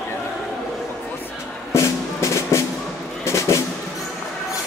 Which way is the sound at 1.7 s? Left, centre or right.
Left.